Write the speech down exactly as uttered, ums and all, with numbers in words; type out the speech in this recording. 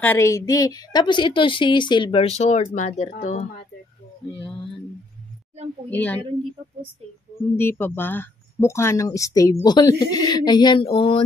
Naka-ready. Tapos ito si Silver Sword, mother to. Opo, mother po. Ayan. Lang po yan, Ayan. pero hindi pa po stable. Hindi pa ba? Mukha ng stable. Ayan, oh.